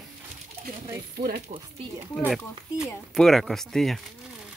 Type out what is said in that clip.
De pura costilla. Pura costilla. Pura costilla.